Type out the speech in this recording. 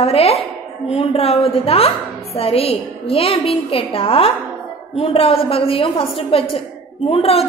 தவறு, மூன்றாவது தான் சரி. ஏன் அப்படின்னு கேட்டால் மூன்றாவது பகுதியும் ஃபர்ஸ்ட் பச்சு மூன்றாவது.